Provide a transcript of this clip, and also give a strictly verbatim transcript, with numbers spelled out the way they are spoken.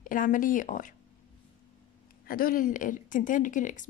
العملية OR. هدول التنتين regular.